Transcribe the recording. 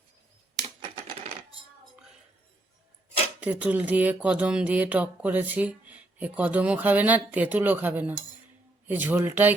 তেঁতুল দিয়ে কদম দিয়ে টক করেছি। এ কদমও খাবে না, তেঁতুলও খাবে না, এই ঝোলটাই।